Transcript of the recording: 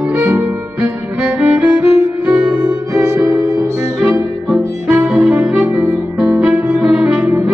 (no speech)